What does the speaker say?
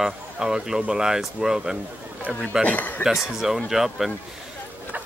Our globalized world, and everybody does his own job and.